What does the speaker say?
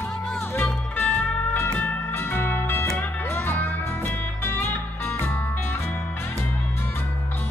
(no speech)